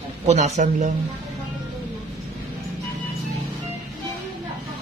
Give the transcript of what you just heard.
Punasan lang.